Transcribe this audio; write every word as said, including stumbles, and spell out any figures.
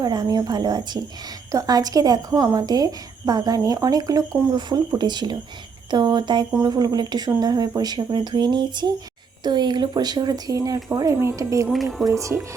আর আমিও ভালো আছি। তো আজকে দেখো আমাদের বাগানে অনেকগুলো কুমড়ো ফুল ফুটেছিল, তো তাই কুমড়ো ফুলগুলো একটু সুন্দরভাবে পরিষ্কার করে ধুয়ে নিয়েছি। তো এইগুলো পরিষ্কার করে ধুয়ে নেওয়ার পর আমি একটা বেগুনি করেছি।